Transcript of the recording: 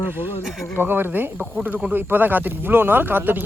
புகை வருது. இப்போ கூட்டிட்டு கொண்டு இப்போ தான் காத்தடி. இவ்வளோ நாள் காத்தடி.